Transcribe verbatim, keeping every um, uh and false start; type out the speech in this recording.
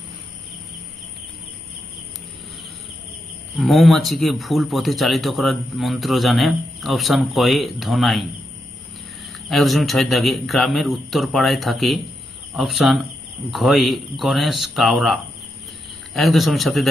মৌমাছিকে ভুল পথে চালিত করার মন্ত্র জানে অপশান কয়ে ধনাই। এক দশমিক ছয় দাগে গ্রামের উত্তর পাড়ায় থাকে অপশান ঘয়ে গণেশ কাওরা। এক দশমিক সাতের।